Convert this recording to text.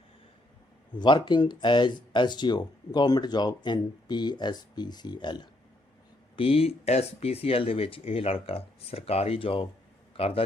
Working as SDO, government job in PSPCL. PSPCL دے وچ ایہہ لڑکا سرکاری جاب کردا۔